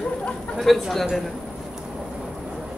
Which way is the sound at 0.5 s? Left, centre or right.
Centre.